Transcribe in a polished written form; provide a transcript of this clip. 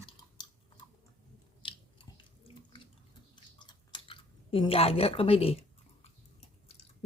กินยาเยอะก็ไม่ดี